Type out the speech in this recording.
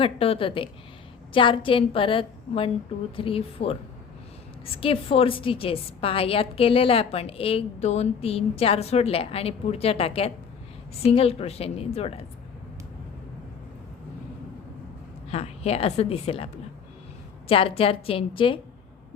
घट्ट होतं ते. चार चेन परत, 1, 2, 3, 4, skip four stitches. पहा, यात केलेलं आहे आपण. एक, दोन, तीन, चार सोडल्या आणि पुढच्या टाक्यात सिंगल क्रोशेनी जोडायचं. हां, हे असं दिसेल आपलं. चार चार चेनचे.